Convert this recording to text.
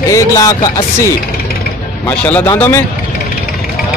1,80,000 माशाल्लाह। दांतों में?